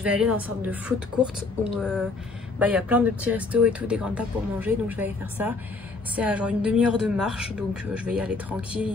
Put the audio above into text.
Je vais aller dans une sorte de food court où il y a plein de petits restos et tout, des grandes tables pour manger, donc je vais aller faire ça. C'est à genre une demi-heure de marche, donc je vais y aller tranquille.